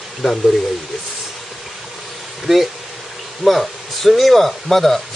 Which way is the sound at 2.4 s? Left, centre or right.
Centre.